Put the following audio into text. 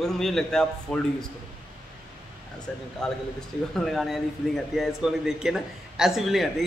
तो मुझे लगता है आप फोल्ड यूज़ करो, ऐसा निकाल के लिपस्टिक लगाने वाली फीलिंग आती है इसको देख के ना, ऐसी फीलिंग आती है।